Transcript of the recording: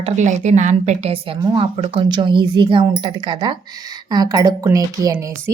వాటర్లో అయితే నానపెట్టేసాము. అప్పుడు కొంచెం ఈజీగా ఉంటుంది కదా కడుక్కునేకి అనేసి.